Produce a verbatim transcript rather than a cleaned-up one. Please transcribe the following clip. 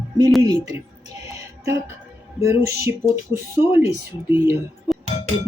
Мілілітрів. Так, беру щепотку солі сюди я.